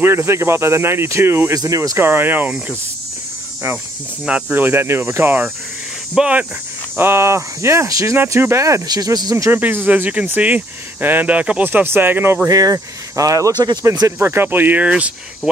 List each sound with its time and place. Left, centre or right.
0.0 s speech: right
1.5 s speech: right
2.0 s speech: right
4.3 s speech: right
6.1 s speech: centre
7.0 s speech: right
8.8 s speech: right
9.5 s speech: right
12.4 s speech: right
14.2 s speech: right